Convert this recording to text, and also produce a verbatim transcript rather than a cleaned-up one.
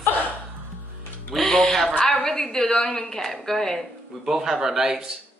We both have our, I really do. Don't even cap. Go ahead. We both have our nights.